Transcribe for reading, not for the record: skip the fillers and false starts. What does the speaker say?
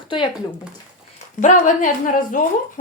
Хто як любить. Брала неодноразово.